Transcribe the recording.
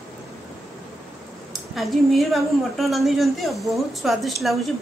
ଆଜି ମିହିର ବାବୁ ମଟନ୍ ରାନ୍ଧିଛନ୍ତି ଆଉ ବହୁତ ସ୍ୱାଦିଷ୍ଟ ଲାଗୁଛି।